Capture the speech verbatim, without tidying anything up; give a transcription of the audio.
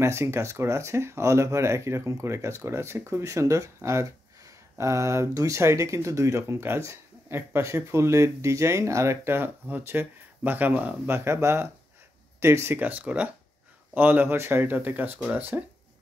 Matching কাজ করা আছে, অল ওভার একই রকম করে কাজ করা আছে, খুবই সুন্দর। আর দুই সাইডে কিন্তু দুই রকম কাজ, এক পাশে ফুলের ডিজাইন আর একটা হচ্ছে বাঁকা বাঁকা বা তেরসি কাজ করা। অল ওভার শাড়িটাতে কাজ করা আছে।